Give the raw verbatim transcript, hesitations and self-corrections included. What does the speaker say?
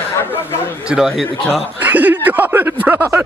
Did I hit the cup? You got it, bro.